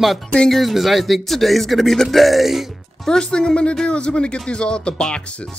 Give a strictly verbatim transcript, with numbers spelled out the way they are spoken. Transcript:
My fingers because I think today's gonna be the day. First thing I'm gonna do is I'm gonna get these all out the boxes.